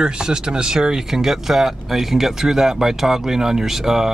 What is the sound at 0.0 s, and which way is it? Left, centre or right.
Speech, centre.